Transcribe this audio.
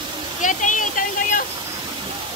Ya, ahí vengo yo.